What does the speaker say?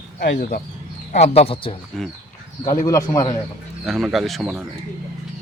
এই যে দাঁত, আট দাঁত হচ্ছে। গালিগুলা সমান হয় না এখন। এখনো গাড়ির সমান হয় নাই।